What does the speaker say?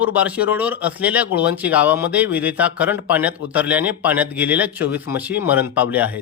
बार्शी रोडवर असलेल्या गुळवंची गावामध्ये विजेचा करंट पाण्यात उतरल्याने पाण्यात गेलेल्या 24 म्हशी मरण पावल्या आहेत.